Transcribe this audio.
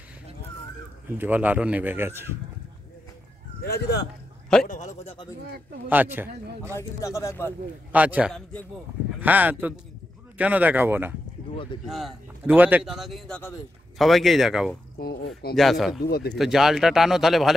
জল আরও নেমে গেছে। আচ্ছা আচ্ছা, হ্যাঁ তো কেন দেখাবো না? দুবার দেখ, সবাইকেই দেখাবো। যা সব তো জালটা টানো তাহলে ভালো।